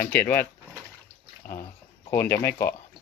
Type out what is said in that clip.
สังเกตว่า โคนจะไม่เกาะ